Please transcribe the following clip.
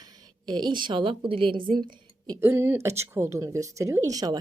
İnşallah bu dileğinizin önünün açık olduğunu gösteriyor. İnşallah.